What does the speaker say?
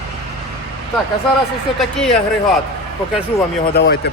Так, а зараз ось такий агрегат. Покажу вам його, давайте.